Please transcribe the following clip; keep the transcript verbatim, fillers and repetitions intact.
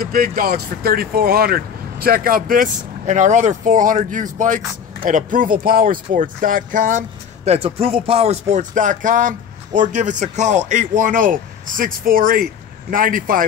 The big dogs for thirty-four hundred dollars. Check out this and our other four hundred used bikes at approval power sports dot com. That's approval power sports dot com, or give us a call, eight one zero, six four eight, nine five.